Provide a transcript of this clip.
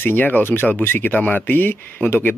Kalau misal busi kita mati, untuk itu.